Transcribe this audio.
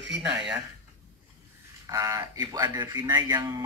Adelvina ya. Ibu Adelvina yang